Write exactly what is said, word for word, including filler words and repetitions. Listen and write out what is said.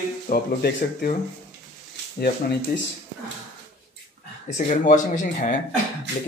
तो आप लोग देख सकते हो ये अपना नीतीश, इसे घर में वॉशिंग मशीन है लेकिन।